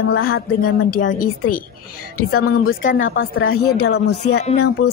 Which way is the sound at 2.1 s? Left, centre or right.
Left.